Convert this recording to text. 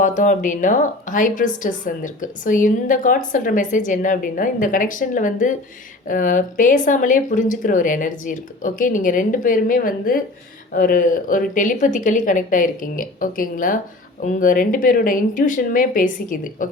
பார்த்தோம் அப்படின்னா ஹை ப்ரிஸ்டஸ் வந்திருக்கு. ஸோ இந்த கார்ட் சொல்கிற மெசேஜ் என்ன அப்படின்னா, இந்த கனெக்ஷனில் வந்து பேசாமலே புரிஞ்சுக்கிற ஒரு எனர்ஜி இருக்குது. ஓகே, நீங்கள் ரெண்டு பேருமே வந்து ஒரு ஒரு டெலிபதிக்கலி கனெக்ட் ஆகிருக்கீங்க. ஓகேங்களா? உங்கள் ரெண்டு பேரோட இன்ட்யூஷனுமே பேசிக்குது.